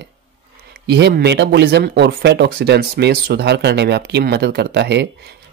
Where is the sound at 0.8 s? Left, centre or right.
Right.